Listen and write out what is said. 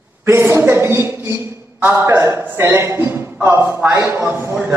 Pressing the delete key after selecting a file or folder.